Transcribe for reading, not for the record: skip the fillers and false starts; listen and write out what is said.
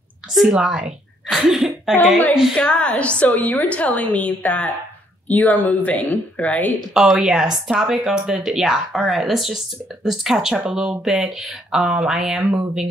Silai. Okay. Oh my gosh. So you were telling me that you are moving, right? Oh yes. Topic of the, yeah. All right. Let's catch up a little bit. I am moving.